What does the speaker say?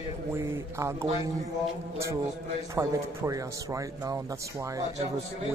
We are going to private prayers right now. That's why we